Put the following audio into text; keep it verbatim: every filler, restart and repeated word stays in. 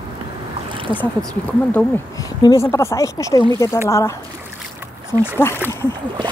Pass auf, jetzt, wir kommen da um. Wir müssen bei der seichten Stelle umgehen, der Lara. Sonst.